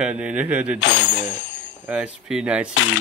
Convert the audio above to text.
SP90.